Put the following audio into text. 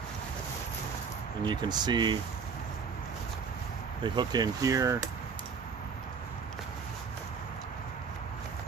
And you can see they hook in here.